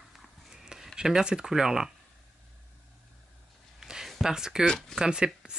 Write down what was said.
J'aime bien cette couleur-là. Parce que comme c'est